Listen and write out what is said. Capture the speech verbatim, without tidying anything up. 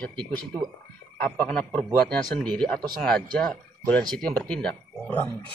Tikus itu apa karena perbuatnya sendiri atau sengaja Golan situ yang bertindak? Orang.